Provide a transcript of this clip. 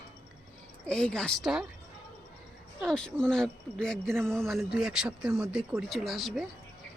এই গাছটা মনে হয় দু একদিনের মানে 2-1 সপ্তাহের মধ্যে কড়ি চলে আসবে।